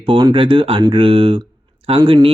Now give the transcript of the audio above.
போன்றது அன்று. அங்கு.